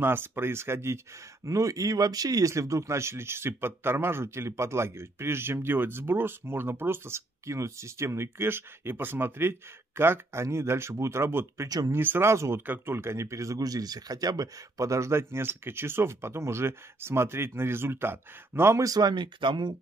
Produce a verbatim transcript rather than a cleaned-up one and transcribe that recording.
Нас происходить. Ну и вообще, если вдруг начали часы подтормаживать или подлагивать, прежде чем делать сброс, можно просто скинуть системный кэш и посмотреть, как они дальше будут работать. Причем не сразу, вот как только они перезагрузились, а хотя бы подождать несколько часов, и потом уже смотреть на результат. Ну а мы с вами к тому,